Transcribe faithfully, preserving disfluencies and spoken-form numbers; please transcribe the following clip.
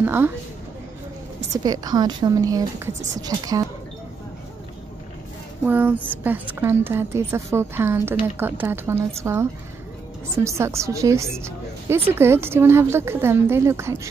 It's a bit hard filming here because it's a checkout. World's Best Grandad. These are four pounds and they've got Dad one as well. Some socks reduced. These are good. Do you want to have a look at them? They look actually